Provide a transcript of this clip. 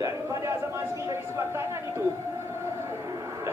Pada Azam Azmi dari sebelah kanan itu.